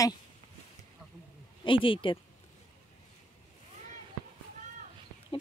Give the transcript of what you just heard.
এই যে এইটা।